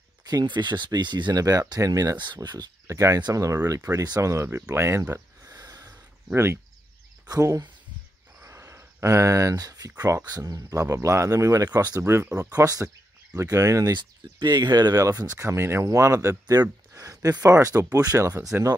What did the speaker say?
kingfisher species in about 10 minutes, which was, again, some of them are really pretty, some of them are a bit bland, but really cool. And a few crocs and blah, blah, blah. And then we went across the river, across the lagoon, and these big herd of elephants come in, and one of they're forest or bush elephants. They're not.